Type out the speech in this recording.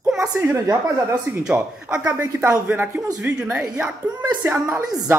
Como assim, Jurandir? Rapaziada, é o seguinte, ó. Acabei que tava vendo aqui uns vídeos, né? E comecei a analisar.